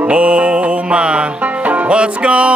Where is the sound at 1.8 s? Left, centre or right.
Right.